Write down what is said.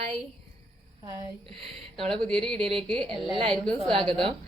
Hi. Hi. നമ്മളെ പുതിയൊരു വീഡിയോയിലേക്ക് എല്ലാവർക്കും സ്വാഗതം.